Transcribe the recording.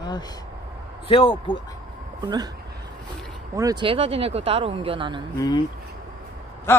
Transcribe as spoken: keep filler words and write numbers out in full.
아씨. 세워 보. 오늘 오늘 제사 지낼 거 따로 옮겨 나는. 음.